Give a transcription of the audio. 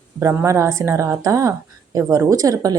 బ్రహ్మ రాసిన రాత ఎవరూ చెరపలేరు.